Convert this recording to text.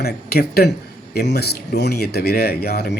Captain MS தோனியை தவிர யாருமே.